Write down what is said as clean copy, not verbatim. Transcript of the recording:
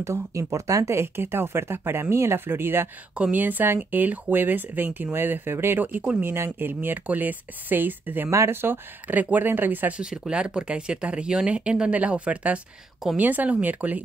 Importante es que estas ofertas para mí en la Florida comienzan el jueves 29 de febrero y culminan el miércoles 6 de marzo. Recuerden revisar su circular porque hay ciertas regiones en donde las ofertas comienzan los miércoles.